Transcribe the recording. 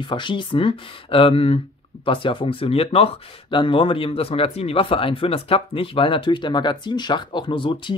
Verschießen. Was ja funktioniert noch. Dann wollen wir das Magazin in die Waffe einführen. Das klappt nicht, weil natürlich der Magazinschacht auch nur so tief